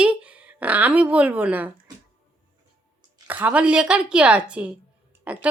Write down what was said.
আমি বলবো না। খাবার লেখার কী আছে একটা?